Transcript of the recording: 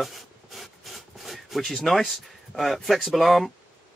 which is nice. Flexible arm.